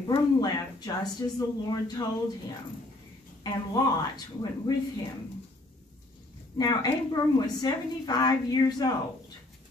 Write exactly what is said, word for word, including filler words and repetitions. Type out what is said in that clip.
Abram left just as the Lord told him, and Lot went with him. Now Abram was seventy-five years old.